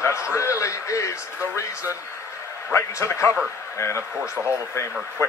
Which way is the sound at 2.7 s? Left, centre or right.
Left.